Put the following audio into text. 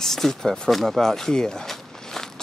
Steeper from about here.